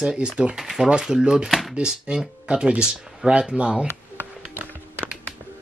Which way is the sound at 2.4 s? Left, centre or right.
Right.